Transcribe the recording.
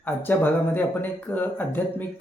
आजच्या भागामध्ये आपण एक आध्यात्मिक.